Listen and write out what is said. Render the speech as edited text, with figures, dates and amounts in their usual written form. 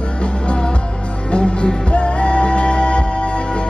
Won't be back.